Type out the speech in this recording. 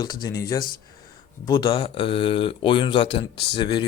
Deneyeceğiz. Bu da oyun zaten size veriyor.